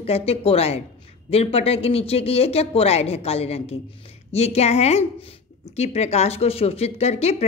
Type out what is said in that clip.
कहते हैं कोराइड। दृढ़पटल के नीचे की ये क्या कोराइड है, काले रंग की। ये क्या है कि प्रकाश को शोषित करके।